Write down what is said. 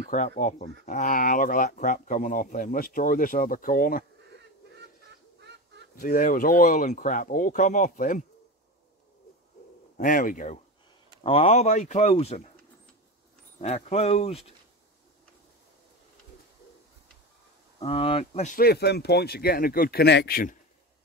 Crap off them. Ah, look at that crap coming off them. Let's try this other corner. See, there was oil and crap all come off them. There we go. Oh, are they closing? They're closed. Let's see if them points are getting a good connection.